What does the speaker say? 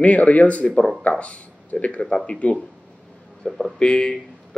Ini real sleeper cars, jadi kereta tidur seperti